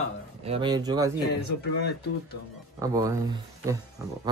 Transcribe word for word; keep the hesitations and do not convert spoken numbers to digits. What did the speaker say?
Era meglio giocare, sì. Cioè, sono preparato tutto. Vabbè, eh, vabbè.